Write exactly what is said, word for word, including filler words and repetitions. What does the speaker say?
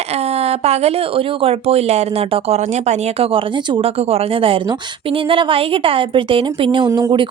പകൽ ഒരു കുഴപ്പവും ഇല്ലായിരുന്നു കേട്ടോ. കുറഞ്ഞ പനിയൊക്കെ കുറഞ്ഞ് ചൂടൊക്കെ കുറഞ്ഞതായിരുന്നു. പിന്നെ ഇന്നലെ വൈകിട്ടായപ്പോഴത്തേനും പിന്നെ ഒന്നും കൂടി.